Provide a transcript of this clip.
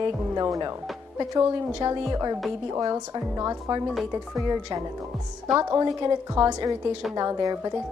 No-no. Petroleum jelly or baby oils are not formulated for your genitals. Not only can it cause irritation down there, but it